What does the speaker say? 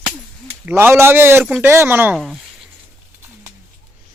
లావు లావే ఏరుకుంటే మనం.